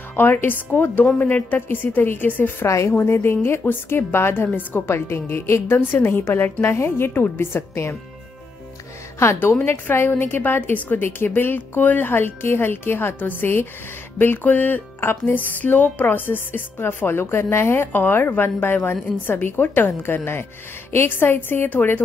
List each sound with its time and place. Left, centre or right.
0.1 s speech: left
2.6 s speech: left
2.9 s speech: left
9.2 s a woman's voice: left